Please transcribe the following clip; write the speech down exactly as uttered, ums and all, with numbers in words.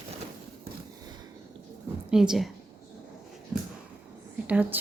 এই যে এটা হচ্ছে।